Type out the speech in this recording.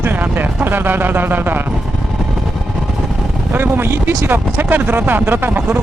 한테 달달달달달달달. 여기 보면 EPC가 색깔이 들었다 안 들었다 막.